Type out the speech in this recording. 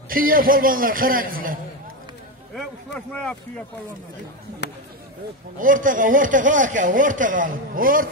Qiya polvonlar, qarangizlar. Ushlashmayapti qiya polvonlar. O'rtaga, o'rtaga aka, o'rtaga.